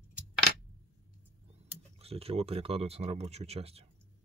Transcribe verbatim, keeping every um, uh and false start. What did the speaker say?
После чего перекладывается на рабочую часть.